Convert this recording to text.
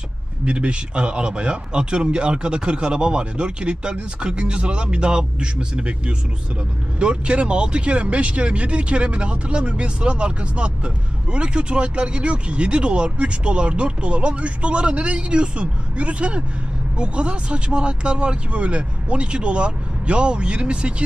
1.5 arabaya. Atıyorum ki arkada 40 araba var ya. 4 kere iptal dediniz, 40. sıradan bir daha düşmesini bekliyorsunuz sıranın. 4 kere mi, 6 kere mi, 5 kere mi, 7 kere mi ne hatırlamıyorum, beni sıranın arkasına attı. Öyle kötü ride'lar geliyor ki 7 dolar, 3 dolar, 4 dolar. Lan 3 dolara nereye gidiyorsun? Yürüsene. O kadar saçma ride'lar var ki böyle. 12 dolar. Ya 28.